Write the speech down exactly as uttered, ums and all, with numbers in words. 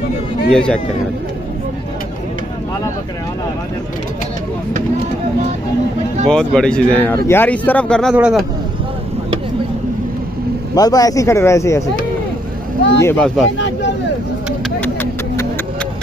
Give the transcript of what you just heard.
ये चेक करें, बहुत बड़ी चीज़ें हैं यार। यार इस तरफ करना थोड़ा सा, बस बस ऐसे ही खड़े रहो, ऐसे ऐसे, ये बस बस।